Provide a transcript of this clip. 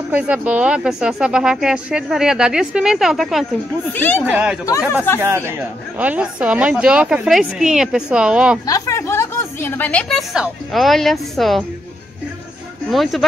Coisa boa, pessoal. Essa barraca é cheia de variedade. E esse pimentão, tá quanto? Tudo R$ 5, ó, qualquer baciada aí, ó. Olha só, a mandioca fresquinha, pessoal, ó. Na fervura cozinha, não vai nem pressão. Olha só. Muito bacana.